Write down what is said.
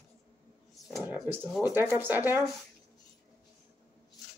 Hold up, is the whole deck upside down?